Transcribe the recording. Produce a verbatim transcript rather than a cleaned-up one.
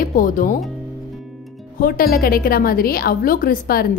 போதும். ஹோட்டலில் கிடைக்கிற மாதிரி அவ்வளோ கிறிஸ்பாக இருந்துச்சு.